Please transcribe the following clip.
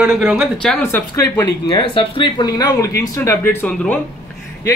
வேணுங்கிறவங்க இந்த channel subscribe பண்ணிக்கோங்க. சப்ஸ்கிரைப் பண்ணீங்கன்னா உங்களுக்கு இன்ஸ்டன்ட் அப்டேட்ஸ் வந்துடும்.